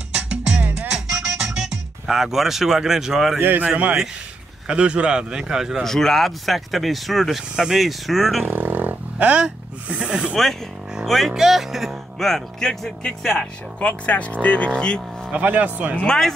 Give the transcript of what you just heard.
É, né? Agora chegou a grande hora. E aí, senhor Mike? Cadê o jurado? Vem cá, jurado. O jurado, será que tá meio surdo? Acho que tá meio surdo. Hã? Oi? Oi? O quê? Mano, o que você acha? Qual que você acha que teve aqui? Avaliações. Mais